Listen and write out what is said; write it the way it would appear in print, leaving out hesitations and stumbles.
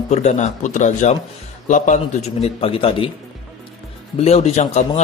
Perdana Putra jam 8.07 pagi tadi. Beliau dijangka.